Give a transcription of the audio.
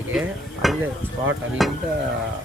ಅಲ್ಲೇ ಸ್ಪಾಟ್ ಅಲ್ಲಿಂದ.